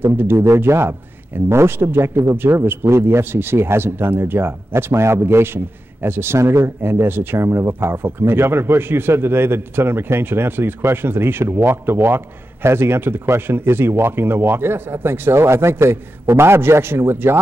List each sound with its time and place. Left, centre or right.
0.0 s speech: right